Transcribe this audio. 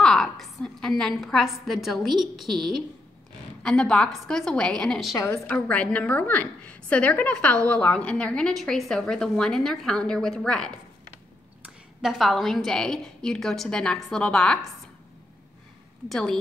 Box and then press the delete key, and the box goes away and it shows a red number 1. So they're going to follow along and they're going to trace over the 1 in their calendar with red. The following day, you'd go to the next little box, delete.